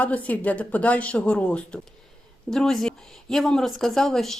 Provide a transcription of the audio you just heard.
Градусів для подальшого росту. Друзі, я вам розказала,